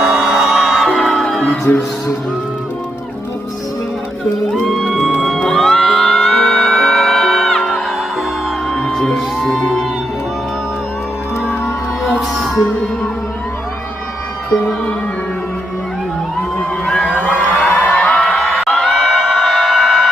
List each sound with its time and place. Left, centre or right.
0.0 s music: centre
4.7 s music: centre
8.7 s music: centre
11.4 s music: centre
16.8 s a sound: centre
18.2 s crowd: centre